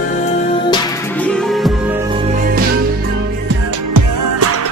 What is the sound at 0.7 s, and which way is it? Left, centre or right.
Music, centre.